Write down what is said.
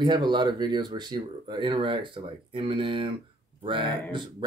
We have a lot of videos where she interacts to like Eminem, rap, just